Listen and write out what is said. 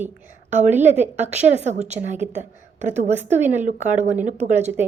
ಅವಳಿಲ್ಲದೆ ಅಕ್ಷರಶಃ ಹುಚ್ಚನಾಗಿದ್ದ. ಪ್ರತಿ ವಸ್ತುವಿನಲ್ಲೂ ಕಾಡುವ ನೆನಪುಗಳ ಜೊತೆ.